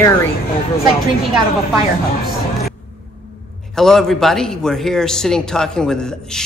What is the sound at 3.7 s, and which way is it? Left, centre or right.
Speech, centre.